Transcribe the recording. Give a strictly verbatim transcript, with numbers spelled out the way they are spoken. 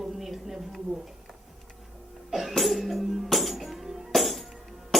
В них не було.